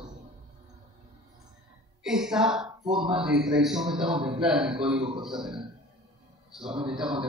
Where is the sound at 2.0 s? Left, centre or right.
Centre.